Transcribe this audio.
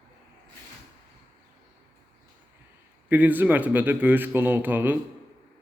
Birinci mərtəbədə böyük qonaq otağı.